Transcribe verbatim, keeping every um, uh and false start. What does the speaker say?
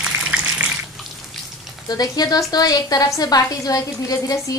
तो देखिए दोस्तों, एक तरफ से बाटी जो है कि धीरे धीरे सीज।